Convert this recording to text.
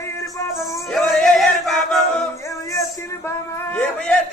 పాపము? ఎవరు చేయని పాపము? ఏమి చేస్తుంది బామ? ఏమి?